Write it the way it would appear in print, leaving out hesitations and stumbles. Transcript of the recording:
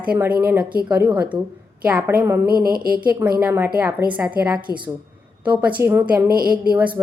મળીને નક્કી કર્યું હતું કે આપણે મમ્મીને એક એક મહિના માટે આપણી સાથે રાખીશું. તો પછી હું તેમને એક દિવસ.